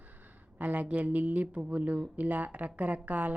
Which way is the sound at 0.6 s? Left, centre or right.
Right.